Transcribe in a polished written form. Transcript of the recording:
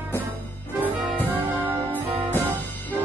(no speech)